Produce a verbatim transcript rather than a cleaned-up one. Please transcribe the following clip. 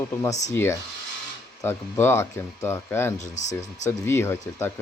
Тут у нас є? Так, braking, так, engine, це двигатель, так.